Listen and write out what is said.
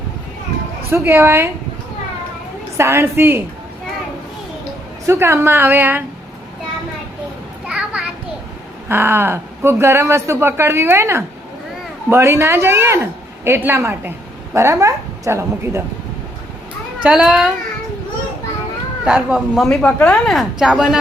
શું કહેવાય? સાણસી. શું કામમાં આવે આ? હા, કોઈ ગરમ વસ્તુ પકડવી હોય ને, બળી ના જઈએ ને એટલા માટે. બરાબર? ચલો, મૂકી દો. ચલો, તાર મમ્મી પકડો ને, ચા બનાવ.